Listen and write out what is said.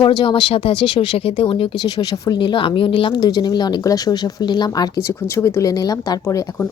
বড় আমার সাথে আছে সরিষা খেতে, উনিও কিছু সরিষা ফুল নিল, আমিও নিলাম, দুজনে মিলে অনেকগুলো সরিষা ফুল নিলাম আর কিছুক্ষণ ছবি তুলে নিলাম। তারপরে এখন